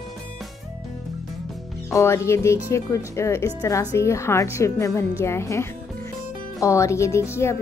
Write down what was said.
और ये देखिए कुछ इस तरह से ये हार्ट शेप में बन गया है। और ये देखिए अब।